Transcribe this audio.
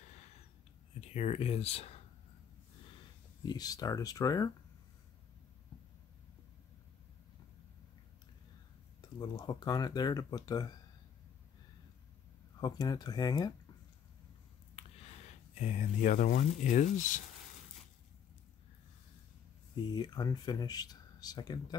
And here is the Star Destroyer. The little hook on it there to put the hook in it to hang it. And the other one is the unfinished second Death.